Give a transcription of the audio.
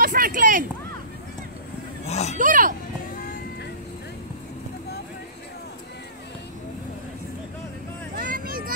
Franklin! Duro!